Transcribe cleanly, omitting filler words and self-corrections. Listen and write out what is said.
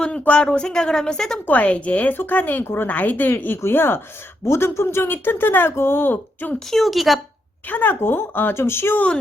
과로 생각을 하면 세덤과에 이제 속하는 그런 아이들이고요. 모든 품종이 튼튼하고 좀 키우기가 편하고 좀 쉬운.